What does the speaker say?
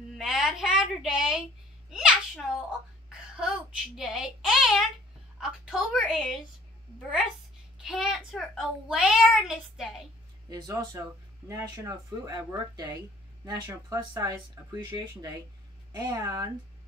Mad Hatter Day, National Coach Day, and October is Breast Cancer Awareness Day. It is also National Fruit at Work Day, National Plus Size Appreciation Day, and